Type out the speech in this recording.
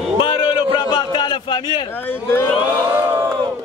Barulho pra batalha, família!